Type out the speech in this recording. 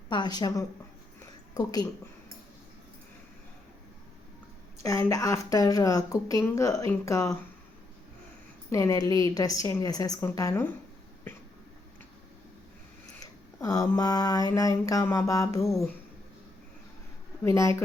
పాశము cooking. And after cooking ఇంకా నేను వెళ్ళి డ్రెస్ చేంజ్ చేసేసుకుంటాను. మా ఆయన ఇంకా మా బాబు వినాయకుడు.